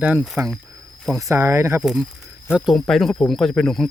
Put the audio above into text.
ด้านฝั่งซ้ายนะครับผมแล้วตรงไปนู่นครับผมก็จะเป็นหนอง